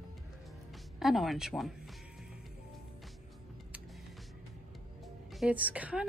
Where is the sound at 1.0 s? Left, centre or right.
Centre.